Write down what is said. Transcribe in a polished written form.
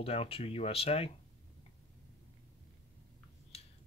Down to USA.